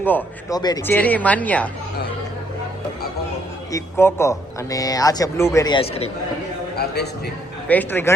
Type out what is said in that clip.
Strawberry, cherry માન્યા, ઈ cocoa અને આ છે blueberry ice cream. આ પેસ્ટ્રી. પેસ્ટ્રી.